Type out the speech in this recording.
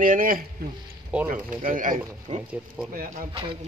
នេះហ្នឹង ពុលមានជាតិពុលមានជាតិពុល ដើមពៅ។